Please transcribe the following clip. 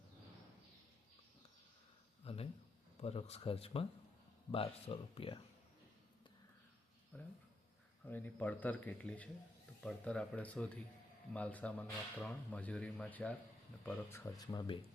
અને પરોક્ષ ખર્ચમાં 1200 રૂપિયા, બરાબર. હવે એની પડતર કેટલી છે? તો પડતર આપણે શોધી, માલસામાનમાં 3, મજૂરીમાં 4 અને પરોક્ષ ખર્ચમાં 2.